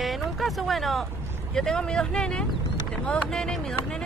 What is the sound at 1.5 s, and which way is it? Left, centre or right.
Speech, centre.